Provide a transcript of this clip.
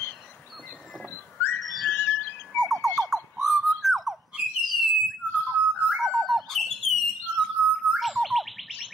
(no speech)